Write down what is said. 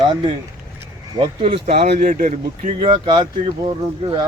దాన్ని భక్తులు స్నానం చేయటానికి ముఖ్యంగా కార్తీక పౌర్ణమికి.